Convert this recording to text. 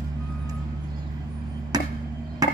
(no speech)